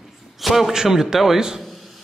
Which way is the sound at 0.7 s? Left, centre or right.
Centre.